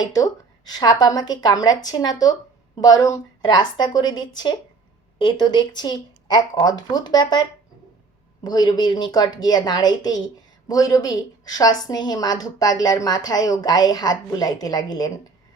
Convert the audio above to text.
তো সাপ আমাকে কামড়াচ্ছে না তো, বরং রাস্তা করে দিচ্ছে। এ তো দেখছি এক অদ্ভুত ব্যাপার। ভৈরবীর নিকট গিয়া দাঁড়াইতেই ভৈরবী সস্নেহে মাধব পাগলার মাথায় ও গায়ে হাত বুলাইতে লাগিলেন।